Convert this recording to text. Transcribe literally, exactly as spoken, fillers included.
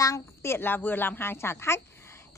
Đang tiện là vừa làm hàng trả khách.